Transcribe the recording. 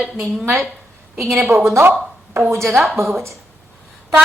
നിങ്ങൾ, ഇങ്ങനെ പോകുന്നു. പൂജക ബഹുവചനം.